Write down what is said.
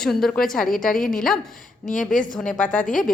সুন্দর করে ছাড়িয়ে টাড়িয়ে নিলাম, নিয়ে বেশ ধনে পাতা দিয়ে।